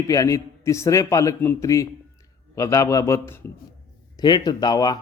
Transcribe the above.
आणि तिसरे पालकमंत्री पदाबाबत थेट दावा.